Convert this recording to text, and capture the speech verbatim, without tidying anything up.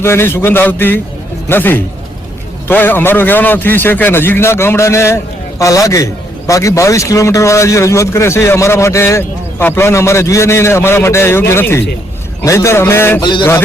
તો એની સુગંધ આવતી નથી. તો અમારો કહેવાનો અર્થ એ છે કે નજીકના ગામડાને આ લાગે, બાકી બાવીસ કિલોમીટર વાળા જે રજૂઆત કરે છે એ અમારા માટે આ પ્લાન અમારે જોઈએ નહીં ને અમારા માટે યોગ્ય નથી. નહીતર અમે.